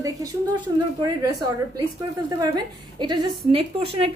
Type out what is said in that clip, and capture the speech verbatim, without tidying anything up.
দেখে সুন্দর সুন্দর করে dress order place করে ফেলতে পারবেন। এটা জাস্ট নেক পোর্শনের।